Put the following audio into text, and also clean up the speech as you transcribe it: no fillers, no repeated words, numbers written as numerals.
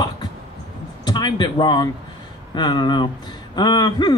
Fuck. Timed it wrong. I don't know.